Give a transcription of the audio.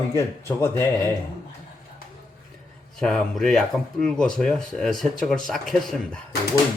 이게 저거 돼. 자, 물에 약간 불고서요. 세척을 싹 했습니다. 요거.